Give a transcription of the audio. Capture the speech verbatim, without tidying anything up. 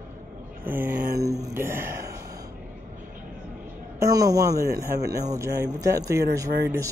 And I don't know why they didn't have it in Ellijay, but that theater is very disappointing.